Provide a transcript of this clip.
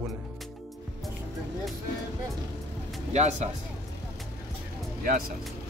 Γεια σας. Γεια σας.